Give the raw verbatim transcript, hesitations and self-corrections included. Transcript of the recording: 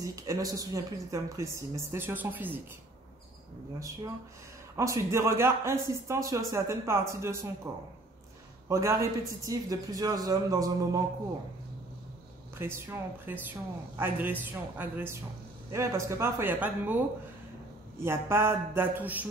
Elle ne se souvient plus des termes précis, mais c'était sur son physique. Bien sûr. Ensuite, des regards insistants sur certaines parties de son corps. Regards répétitifs de plusieurs hommes dans un moment court. Pression, pression, agression, agression. Et ouais, parce que parfois, il n'y a pas de mots, il n'y a pas d'attouchement.